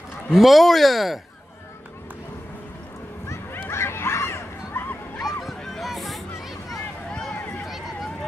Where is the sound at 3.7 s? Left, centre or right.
Left.